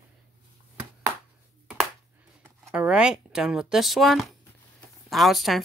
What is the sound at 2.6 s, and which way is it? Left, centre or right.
Speech, centre.